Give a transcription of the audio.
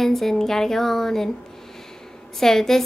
And you gotta go on. And so this